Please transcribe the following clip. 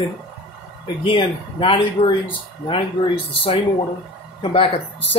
Again, 90 degrees, 90 degrees, the same order. Come back a